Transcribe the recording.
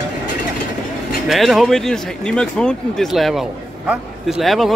Leider habe ich das nicht mehr gefunden, das Leiberl. Ha? Das Leiberl.